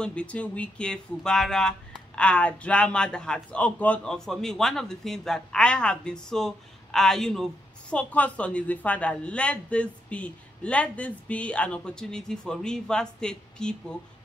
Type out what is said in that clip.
Between Wike, Fubara drama that has all gone on. For me, one of the things that I have been so focused on is the fact that let this be an opportunity for Rivers State people.